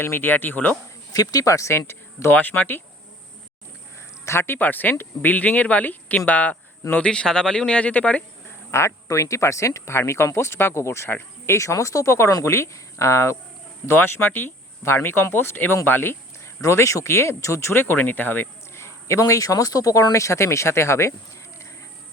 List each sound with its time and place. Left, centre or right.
0.0 s speech: left
1.1 s speech: left
2.3 s speech: left
4.3 s speech: left; by 8.2 s centre
8.7 s speech: left
16.6 s speech: left
19.3 s speech: left